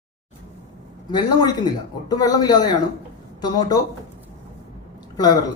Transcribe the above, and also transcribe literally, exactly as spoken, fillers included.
വെള്ളം ഒഴിക്കുന്നില്ല, ഒട്ടും വെള്ളമില്ലാതെയാണ് ടൊമാറ്റോ ഫ്ലേവറിൽ.